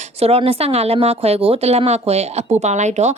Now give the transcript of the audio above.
ဆိုတော့25လက်မခွဲကိုတစ်လက်မခွဲအပူပေါင်လိုက်တော့